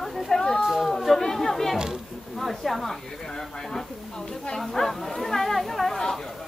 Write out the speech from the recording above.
左边右边，好好笑哈。又来了又来了。